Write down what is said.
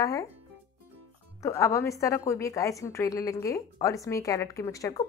है। तो अब हम इस तरह कोई भी एक आइसिंग ट्रे ले लेंगे और इसमें कैरेट के मिक्सचर को।